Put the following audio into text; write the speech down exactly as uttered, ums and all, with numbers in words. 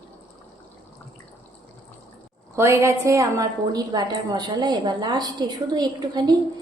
হয়ে গেছে আমার পনির বাটার মশলা। এবার লাস্টে শুধু একটুখানি।